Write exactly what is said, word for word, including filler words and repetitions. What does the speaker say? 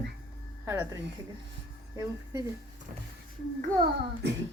સાડા ત્રણ થઈ ગયા, એવું થઈ જાય. ગો.